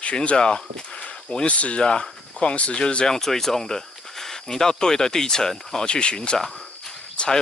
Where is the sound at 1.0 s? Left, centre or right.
Left.